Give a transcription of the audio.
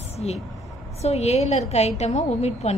A. So ஏல இருக்க ஐட்டமை ஒமிட் பண்ணி.